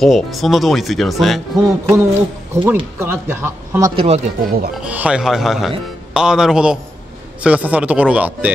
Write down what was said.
ほう、そんなとこについてるんですね。ここにガーってはまってるわけよ、ここが。はいはいはいはい。ああ、なるほど。それが刺さるところがあって。